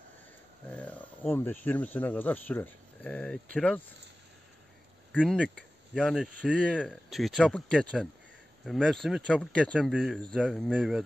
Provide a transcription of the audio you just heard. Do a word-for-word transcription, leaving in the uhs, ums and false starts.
E, on beş yirmisine kadar sürer. E, kiraz günlük, yani şeyi çabuk geçen, mevsimi çabuk geçen bir meyve.